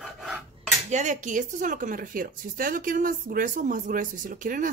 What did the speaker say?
Ya de aquí, esto es a lo que me refiero. Si ustedes lo quieren más grueso, más grueso. Y si lo quieren